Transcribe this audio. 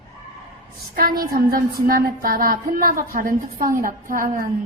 시간이 점점 지남에 따라 펜마다 다른 특성이 나타나는.